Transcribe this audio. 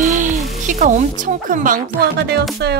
키가 엄청 큰 망부아가 되었어요.